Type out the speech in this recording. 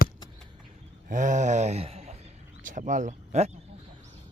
에이, 참말로. 에?